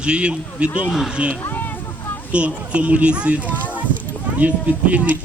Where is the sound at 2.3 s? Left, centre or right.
Right.